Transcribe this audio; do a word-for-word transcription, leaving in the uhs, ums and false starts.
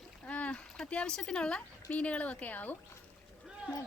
ആ, അത്യാവശ്യത്തിനുള്ള മീനുകളുമൊക്കെ ആവും.